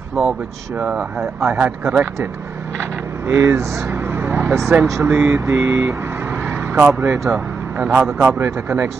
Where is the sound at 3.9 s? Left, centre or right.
Right.